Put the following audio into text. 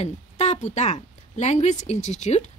Taputa Language Institute.